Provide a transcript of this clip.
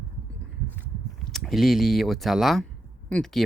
Лілії оця ла. Він такий.